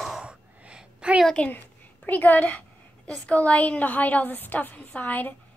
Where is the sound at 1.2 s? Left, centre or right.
Centre.